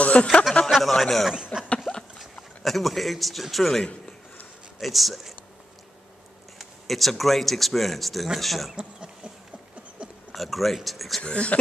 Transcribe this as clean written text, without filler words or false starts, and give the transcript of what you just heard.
Than I know. It's truly, it's a great experience doing this show. A great experience.